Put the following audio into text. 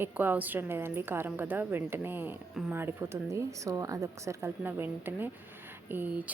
ఎక్కువ అవసరం లేదండి, కారం కదా వెంటనే మాడిపోతుంది. సో అది ఒకసారి కలిపిన వెంటనే ఈ.